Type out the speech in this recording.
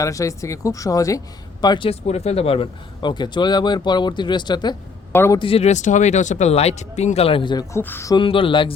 Size থেকে খুব সহজেই পারচেস করে ফেলতে পারবেন। ওকে, চলে যাবো এর পরবর্তী ড্রেসটাতে। পরবর্তী যে ড্রেসটা হবে এটা হচ্ছে আপনার লাইট পিঙ্ক কালারের ভিতরে, খুব সুন্দর।